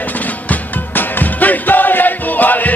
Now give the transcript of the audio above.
Tu historia y tu valor.